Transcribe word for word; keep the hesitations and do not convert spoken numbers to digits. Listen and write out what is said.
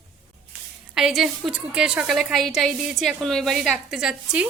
আর এই যে পুচকুকে সকালে খাইয়ে টাইয়ে দিয়েছি, এখন ওই বাড়ি রাখতে যাচ্ছি।